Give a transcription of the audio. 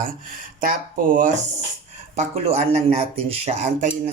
Tapos, pakuluan lang natin siya. Antayin lang.